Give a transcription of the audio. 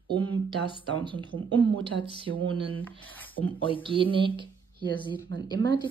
Um das Down-Syndrom, um Mutationen, um Eugenik. Hier sieht man immer die